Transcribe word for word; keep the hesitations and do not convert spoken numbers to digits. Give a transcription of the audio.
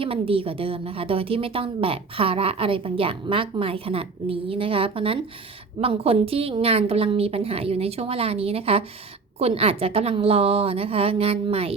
มันดีกว่าเดิมนะคะ โดยที่ไม่ต้องแบกภาระอะไรบางอย่างมากมายขนาดนี้นะคะ เพราะนั้น บางคนที่งานกำลังมีปัญหาอยู่ในช่วงเวลานี้นะคะ คุณอาจจะกำลังรอนะคะ งานใหม่